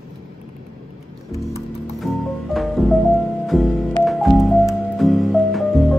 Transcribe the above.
(no speech)